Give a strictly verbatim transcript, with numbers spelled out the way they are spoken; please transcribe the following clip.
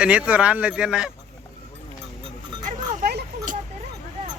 नेतोवर आणलं ते ना. अरे बाबा, बैला खाली जातोय रे.